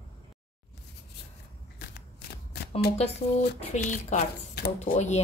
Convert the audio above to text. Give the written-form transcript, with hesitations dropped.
ꯑꯃꯨꯛꯀꯁꯨ 3 ꯀꯥꯔꯗꯁ ꯂꯧꯊꯣꯛꯑ.